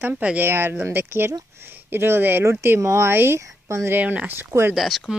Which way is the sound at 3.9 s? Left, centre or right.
Right.